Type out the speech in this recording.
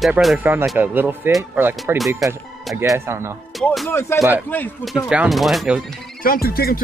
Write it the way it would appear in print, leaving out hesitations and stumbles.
Stepbrother found like a little fish, or like a pretty big fish, I guess. I don't know. Oh, no, inside that place. But he found one. It was Tell him to take him to.